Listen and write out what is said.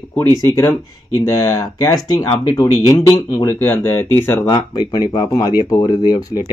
கூடிய சீக்கிரம் இந்த கேஸ்டிங் அப்டேட்டோட எண்டிங் உங்களுக்கு அந்த டீசர் தான். வெயிட் பண்ணி பார்ப்போம் அது எப்போ வருது அப்படின்னு சொல்லிட்டு.